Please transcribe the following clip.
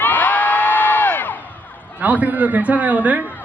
남학생들도 괜찮아요, 오늘?